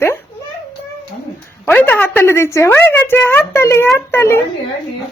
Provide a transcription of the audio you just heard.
ওই তো হাততালি দিচ্ছে, হয়ে গেছে, হাততালি হাততালি।